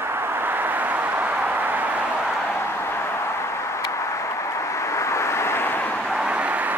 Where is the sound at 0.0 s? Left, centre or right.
Right.